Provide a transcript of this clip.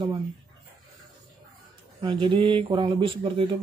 Nah, jadi kurang lebih seperti itu.